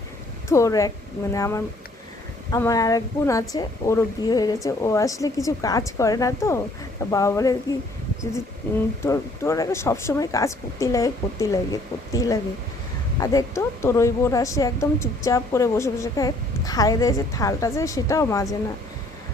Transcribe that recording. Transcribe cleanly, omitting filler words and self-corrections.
তোর এক মানে আমার আমার আর এক বোন আছে, ওরও বিয়ে হয়ে গেছে, ও আসলে কিছু কাজ করে না তো। বাবা বলে কি, যদি তোর তোর আগে সবসময় কাজ করতেই লাগে, করতেই লাগে, করতেই লাগে। আর দেখতো তোর ওই বোন আসে একদম চুপচাপ করে বসে বসে খায়, খায় দেয় যে থালটা যায় সেটাও মাজে না।